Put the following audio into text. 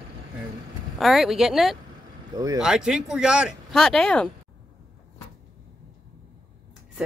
And All right, we getting it? Oh yeah. I think we got it. Hot damn. So